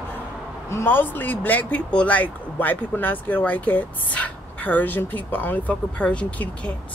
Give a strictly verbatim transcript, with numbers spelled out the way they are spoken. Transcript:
Mostly black people. Like, white people not scared of white cats. Persian people only fuck with Persian kitty cats.